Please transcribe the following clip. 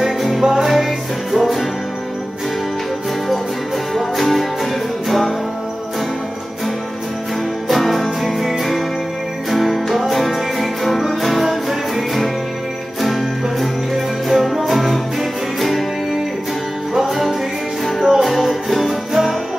กันไหมสักคน ทนรับฟังเรื่องราว บ้านที่มี บางทีก็เหมือนไม่มี มันคือนรกดีๆบางทีฉันก็พูดได้